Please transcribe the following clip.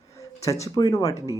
చచ్చిపోయిన వాటిని.